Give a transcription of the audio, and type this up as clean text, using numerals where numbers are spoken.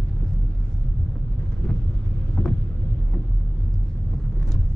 (no speech)